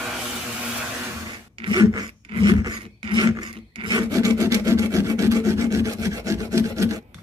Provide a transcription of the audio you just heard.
(no speech)